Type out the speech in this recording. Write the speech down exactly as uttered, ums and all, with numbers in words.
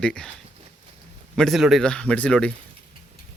Medicine ലോടി ഇടാ, medicine ലോടി.